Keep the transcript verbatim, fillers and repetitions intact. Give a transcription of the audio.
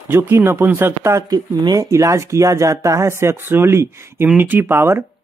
जो कि नपुंसकता में इलाज किया जाता है, sexually immunity power.